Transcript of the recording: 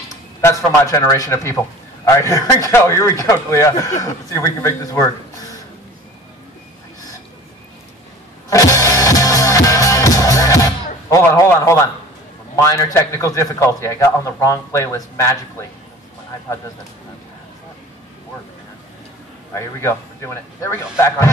That's from my generation of people. All right, here we go. Here we go, Clea. Let's see if we can make this work. Nice. Hold on, hold on, hold on. A minor technical difficulty. I got on the wrong playlist magically. My iPod does that sometimes. How does that work, man? All right, here we go. We're doing it. There we go. Back on.